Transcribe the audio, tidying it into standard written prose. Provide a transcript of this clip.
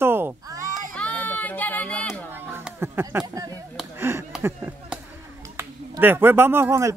Después vamos con el